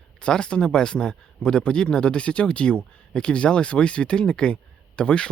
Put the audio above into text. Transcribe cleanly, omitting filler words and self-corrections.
Царство Небесне буде подібне до 10 дів, які взяли свої світильники та вийшли.